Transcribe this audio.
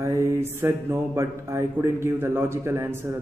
I said no, but I couldn't give the logical answer.